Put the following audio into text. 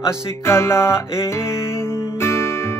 A sika laeng.